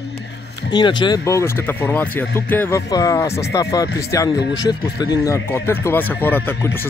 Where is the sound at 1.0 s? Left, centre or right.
Centre.